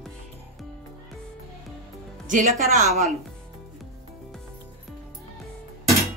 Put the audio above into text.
జీలకర్ర, ఆవాలు.